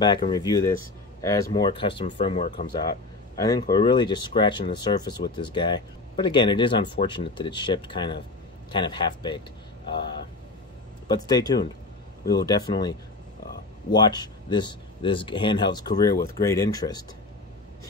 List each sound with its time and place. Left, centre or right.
0.3 s speech: centre
11.1 s speech: centre
13.9 s speech: centre